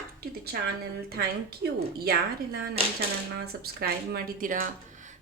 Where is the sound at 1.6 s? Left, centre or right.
Right.